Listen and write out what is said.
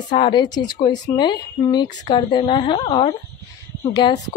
सारे चीज़ को इसमें मिक्स कर देना है और गैस को।